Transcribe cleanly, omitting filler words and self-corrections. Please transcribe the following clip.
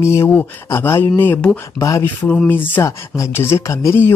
Aba UNEB babifulumizza nga Jose Chameleone.